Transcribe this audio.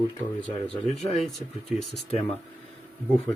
Вольтовий зараз заряджається, працює система буфер.